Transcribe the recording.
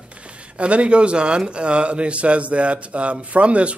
And then he goes on and he says that from this